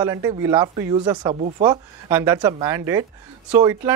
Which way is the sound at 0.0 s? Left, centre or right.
Centre.